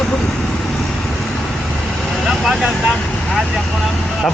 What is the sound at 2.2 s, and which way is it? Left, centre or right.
Vehicle, centre.